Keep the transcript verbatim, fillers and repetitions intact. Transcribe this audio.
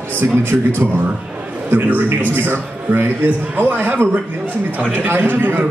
Signature guitar that And a Rick Nielsen guitar. Right? Yes. Oh, I have a Rick Nielsen guitar. I have a